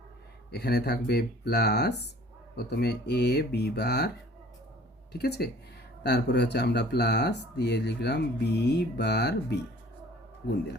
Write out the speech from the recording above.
এখানে থাকবে প্লাস প্রথমে এ বি বার, ঠিক আছে? তারপরে হচ্ছে আমরা প্লাস দিয়ে লিখলাম বি বার বি, গুণ দিলাম।